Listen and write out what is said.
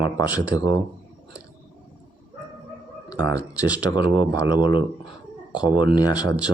আমার পাশে থেকো। আর চেষ্টা করব ভালো ভালো খবর নিয়ে আসার জন্য।